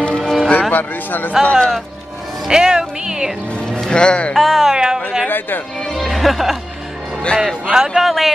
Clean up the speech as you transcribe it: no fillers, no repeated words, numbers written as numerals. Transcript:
Big barriza. Ew, meat. Hey. Oh, yeah, over there. Maybe later. I'll go later.